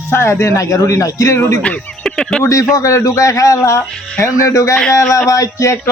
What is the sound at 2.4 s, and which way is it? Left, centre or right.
Speech, left.